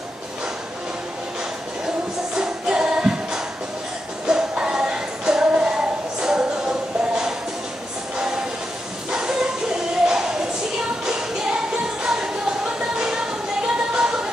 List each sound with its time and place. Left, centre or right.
2.3 s music: centre
4.3 s music: centre
9.1 s bow-wow: centre
10.0 s a sound: centre
11.1 s music: centre